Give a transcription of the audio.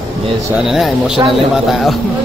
Yes, so ano na, emotional na yung mga tao.